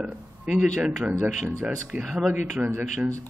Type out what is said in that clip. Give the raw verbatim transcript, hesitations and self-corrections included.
اینجا چند transactions است که همگی transactions.